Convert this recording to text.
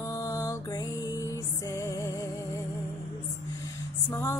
Graces, small.